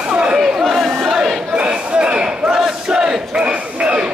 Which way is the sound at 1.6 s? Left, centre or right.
Right.